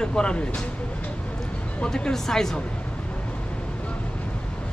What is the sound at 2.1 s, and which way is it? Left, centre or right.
Speech, centre.